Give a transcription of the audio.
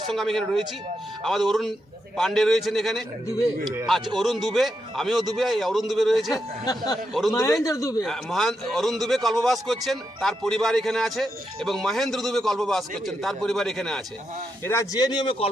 সঙ্গে আমি এখানে রয়েছি। আমাদের অরুণ পান্ডে রয়েছেন এখানে। আচ্ছা, অরুণ দুবে, আমিও দুবে, এই অরুণ দুবে রয়েছে। অরুণ দুবে, মহেন্দ্র দুবে। অরুণ দুবে কল্পবাস করছেন, তার পরিবার এখানে আছে, এবং মহেন্দ্র দুবে কল্পবাস করছেন, তার পরিবার এখানে আছে। এরা যে নিয়মে।